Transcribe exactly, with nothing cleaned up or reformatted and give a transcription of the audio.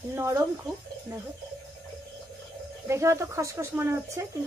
নরম খুব, দেখো দেখে হয়তো খসখস মনে হচ্ছে, কিন্তু।